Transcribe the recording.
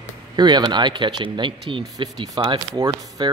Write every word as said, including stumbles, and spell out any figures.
Here we have an eye-catching nineteen fifty-five Ford Fairlane.